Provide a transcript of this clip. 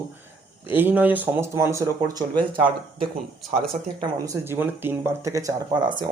এই নয় যে সমস্ত মানুষের ওপর চলবে। দেখুন, সাড়ে সাতি একটা মানুষের জীবনে 3 বার থেকে 4 বার আসে।